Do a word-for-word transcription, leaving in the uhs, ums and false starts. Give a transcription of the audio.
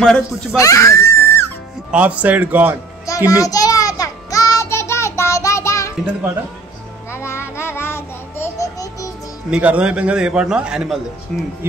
మరి కుచ్చి bath of side gone కిమ్మి. ఏంటది పాట? నీకు అర్థమైపోయింది కదా ఏ పాటనో? యానిమల్. ఈ.